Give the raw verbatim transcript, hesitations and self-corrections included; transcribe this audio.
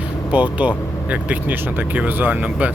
По авто як технічно, так і візуально без.